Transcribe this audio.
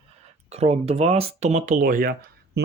Крок 2. Стоматологія.